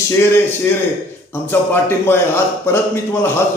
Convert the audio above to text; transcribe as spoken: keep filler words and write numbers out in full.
शेर आहे, शेर आहे, आमचा पाठिंबा आहे. आज परत मी तुम्हाला हात.